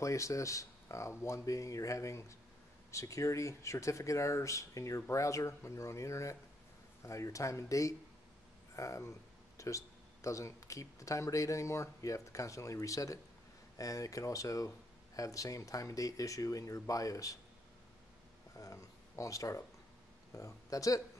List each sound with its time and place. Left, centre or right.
0.0 s speech: left
18.5 s speech: left